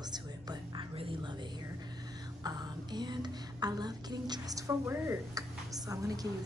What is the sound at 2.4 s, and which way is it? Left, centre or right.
Music, centre.